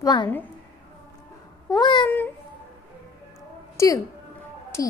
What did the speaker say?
1, 1, 2, T.